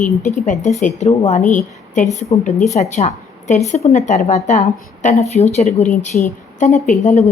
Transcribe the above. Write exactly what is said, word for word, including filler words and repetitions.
ఇంటికి పెద్ద శత్రువు అని తెలుసుకుంటుంది సత్య. తెలుసుకున్న తర్వాత తన ఫ్యూచర్ గురించి, తన పిల్లల.